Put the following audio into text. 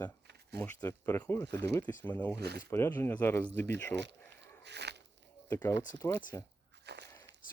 Можете переходити, дивитись, у мене огляди спорядження зараз здебільшого. Така от ситуація.